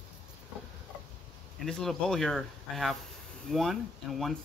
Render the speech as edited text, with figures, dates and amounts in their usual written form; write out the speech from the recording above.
In this little bowl here, I have 1 1/4.